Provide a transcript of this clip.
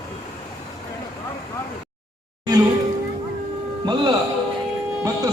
ಮಲ್ಲ ಭಕ್ತ.